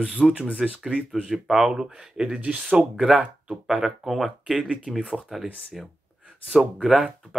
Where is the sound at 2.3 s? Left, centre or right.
Right.